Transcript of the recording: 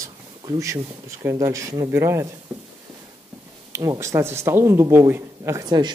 Включим, пускай дальше набирает. О, кстати, стол он дубовый, а хотя еще.